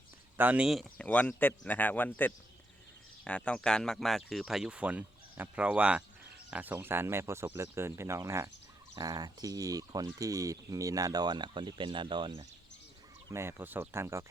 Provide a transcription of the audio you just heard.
ตอนนี้ wanted นะฮะ wanted ต้องการมาก ๆ คือพายุฝนนะเพราะว่า สงสารแม่โพสพเหลือเกินพี่น้องนะฮะ ที่คนที่มีนาดอนนะคนที่เป็นนาดอนนะ แม่โพสพท่านก็